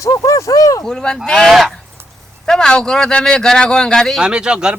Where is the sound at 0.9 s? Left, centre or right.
Centre.